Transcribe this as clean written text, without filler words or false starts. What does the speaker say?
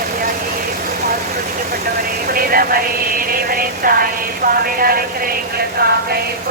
இயேசுவும் ஆசீர்வதிக்கப்பட்டவரே. புனித மரியே, இறைவனின் தாயே, பாவிகளாயிருக்கிற எங்களுக்காக.